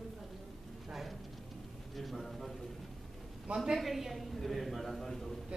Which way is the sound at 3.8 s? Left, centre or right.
Centre.